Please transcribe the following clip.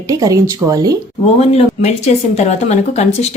కరిగించుకోవాలి. Oven లో melt చేసిన తర్వాత మనకు కన్సిస్టెన్సీ.